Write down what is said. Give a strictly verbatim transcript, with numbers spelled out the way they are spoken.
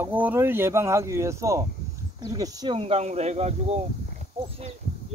사고를 예방하기 위해서 이렇게 시험강으로 해가지고 혹시.